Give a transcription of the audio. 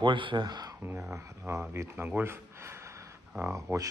Гольфе. У меня вид на гольф. Очень.